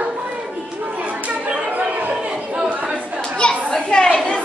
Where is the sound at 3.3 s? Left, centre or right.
Centre.